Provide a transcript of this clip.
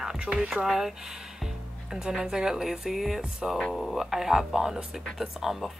Naturally dry, and sometimes I get lazy, so I have fallen asleep with this on before.